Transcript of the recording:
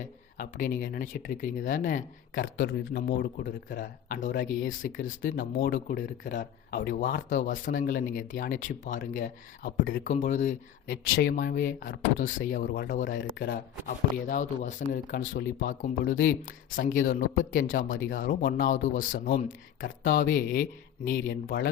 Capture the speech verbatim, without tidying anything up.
அப்படி நீங்கள் நினச்சிட்டு இருக்கிறீங்க தானே? கர்த்தர் நம்மோடு கூட இருக்கிறார். ஆண்டவராகிய இயேசு கிறிஸ்து நம்மோடு கூட இருக்கிறார். அவருடைய வார்த்தை வசனங்களை நீங்கள் தியானித்து பாருங்கள். அப்படி இருக்கும் பொழுது நிச்சயமாகவே அற்புதம் செய்ய அவர் வல்லவராக இருக்கிறார். அப்படி ஏதாவது வசனம் இருக்கான்னு சொல்லி பார்க்கும் பொழுது சங்கீதம் முப்பத்தி அஞ்சாம் அதிகாரம் ஒன்றாவது வசனம், கர்த்தாவே நீர் என் வல